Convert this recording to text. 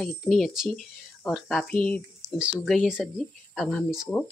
इतनी अच्छी और काफ़ी सूख गई है सब्ज़ी। अब हम इसको।